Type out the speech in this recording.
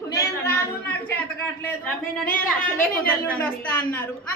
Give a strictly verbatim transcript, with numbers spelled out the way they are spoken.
నేను రాను, నాకు చేత కావట్లేదు, రమ్యని అడిగితే నేను రాను, అసలే నేను ఎల్లుండి వస్తా అన్నారు.